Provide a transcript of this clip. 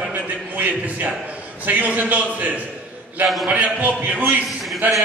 Realmente muy especial. Seguimos entonces. La compañera Popi Ruiz, secretaria.